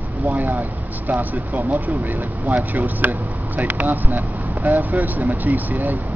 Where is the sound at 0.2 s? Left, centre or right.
Right.